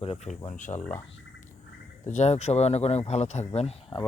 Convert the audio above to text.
করে ফেলবো ইনশাল্লাহ। তো যাই হোক, সবাই অনেক অনেক ভালো থাকবেন। আবার।